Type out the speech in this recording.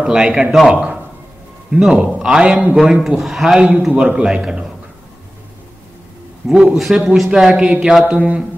Like a dog. No, I am going to hire you to work like a dog. वो उससे पूछता है कि क्या तुम